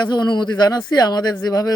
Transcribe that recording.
কাছে অনুমতি জানাচ্ছি, আমাদের যেভাবে।